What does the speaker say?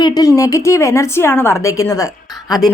വീട്ടിൽ നെഗറ്റീവ് എനർജിയാണ് വർദ്ധിക്കുന്നത്.